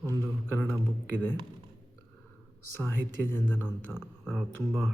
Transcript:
ಒಂದು ಕನ್ನಡ ಬುಕ್ ಇದೆ, ಸಾಹಿತ್ಯ ಚಂದನ ಅಂತ. ತುಂಬ.